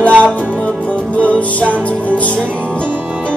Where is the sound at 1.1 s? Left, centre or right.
Left.